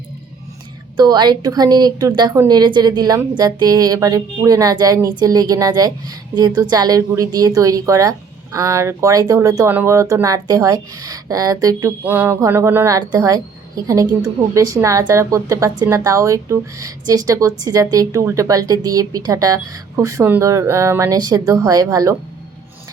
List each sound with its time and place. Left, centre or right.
0.9 s a woman's voice: centre